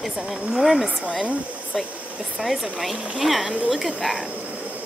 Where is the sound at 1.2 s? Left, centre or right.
Right.